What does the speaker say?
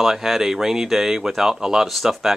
I had a rainy day without a lot of stuff back.